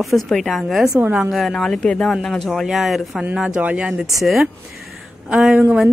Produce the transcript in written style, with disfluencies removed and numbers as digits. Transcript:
Office போயிட்டாங்க. So நாங்கள் 4 பேர் தான் வந்தாங்க. ஜாலியாக ஃபன்னாக ஜாலியாக இருந்துச்சு. இவங்க வந்து.